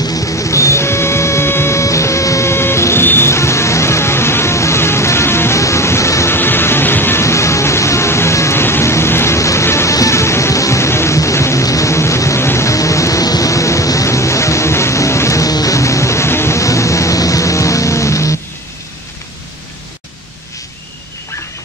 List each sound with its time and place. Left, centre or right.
0.1 s printer: left
9.9 s music: left